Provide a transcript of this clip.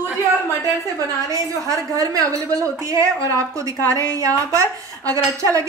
सूजी और मटर से बना रहे हैं जो हर घर में अवेलेबल होती है और आपको दिखा रहे हैं यहाँ पर। अगर अच्छा लगे।